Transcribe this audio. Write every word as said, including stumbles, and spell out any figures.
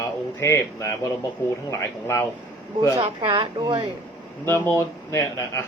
องค์เทพนะบรมครูทั้งหลายของเรา บูชาพระด้วย นะโมเนี่ยนะอ่ะ